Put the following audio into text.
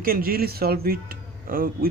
You can really solve it with.